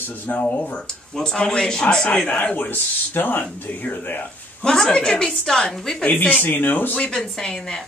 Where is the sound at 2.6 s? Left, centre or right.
Left.